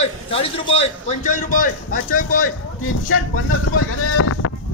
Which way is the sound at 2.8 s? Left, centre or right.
Left.